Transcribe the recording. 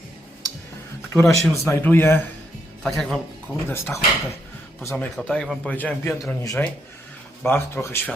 Która się znajduje, tak jak wam, kurde, Stachu tutaj pozamykał, tak jak wam powiedziałem, piętro niżej. Bach, trochę światła.